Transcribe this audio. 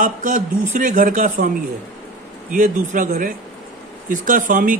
आपका दूसरे घर का स्वामी है, ये दूसरा घर है, इसका स्वामी।